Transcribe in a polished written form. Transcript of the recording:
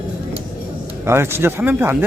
아, 진짜 3연패 안.